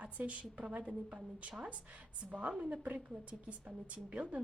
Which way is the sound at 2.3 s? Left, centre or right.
Right.